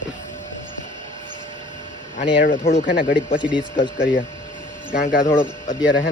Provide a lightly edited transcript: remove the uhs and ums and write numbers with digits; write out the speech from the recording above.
આની હારે થોડુંક હે ને ઘડીક પછી ડિસ્કસ કરીએ, કારણ કે આ થોડુંક અત્યારે હે.